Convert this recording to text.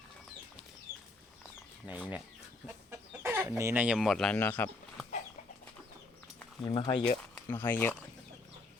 ไหนเนี่ย วันนี้น่าจะหมดแล้วนะครับ มีไม่ค่อยเยอะไม่ค่อยเยอะ